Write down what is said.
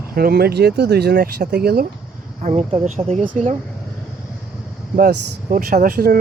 Roommate যেহেতু দুইজন একসাথে গেল, আমি তাদের সাথে গেছিলাম। বাস ওর সাদা।